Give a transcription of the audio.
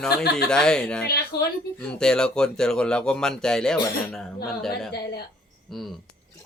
น้องอีดีได้นะ แต่ละคน แต่ละคนแต่ละคนเราก็มั่นใจแล้ววันนั้นนะมั่นใจแล้ว มั่นใจแล้ว อืม